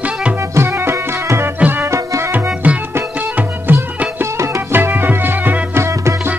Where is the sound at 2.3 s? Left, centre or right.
Right.